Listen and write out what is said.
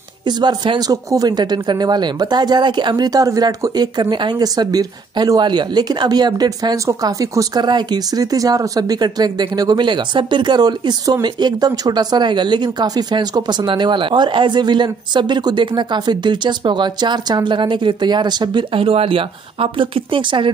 इस बार फैंस को खूब एंटरटेन करने वाले हैं। बताया जा रहा है कि अमृता और विराट को एक करने आएंगे शब्बीर अहलूवालिया, लेकिन अब ये अपडेट फैंस को काफी खुश कर रहा है कि श्रुति झा और शब्बीर का ट्रैक देखने को मिलेगा। शब्बीर का रोल इस शो में एकदम छोटा सा रहेगा, लेकिन काफी फैंस को पसंद आने वाला है और as a villain Shabbir को देखना काफी दिलचस्प होगा। चार चांद लगाने के लिए तैयार है शब्बीर अहलूवालिया। आप लोग कितने एक्साइटेड।